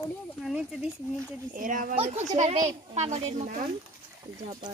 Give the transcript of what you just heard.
নিচে দিছি, নিচে দিছি। এরা আবার ওই খুলতে পারবে পাগলের মতন। জাপান।